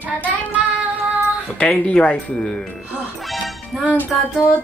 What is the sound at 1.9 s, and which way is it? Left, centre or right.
Speech, centre.